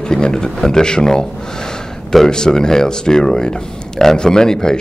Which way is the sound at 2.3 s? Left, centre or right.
Centre.